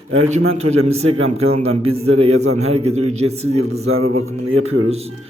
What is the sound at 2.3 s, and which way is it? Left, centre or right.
Mantra, right.